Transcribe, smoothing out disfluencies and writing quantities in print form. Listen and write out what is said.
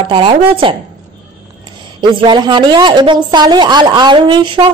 তারাও রয়েছেন। ইসরায়েল হানিয়া এবং সালেহ আল আরুরি সহ।